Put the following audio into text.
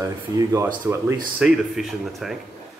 For you guys to at least see the fish in the tank.